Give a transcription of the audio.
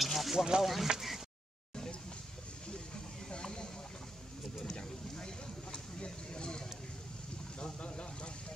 ពោះឡូវ។